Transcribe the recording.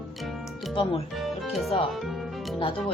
두 방울 이렇게 해서 놔두고.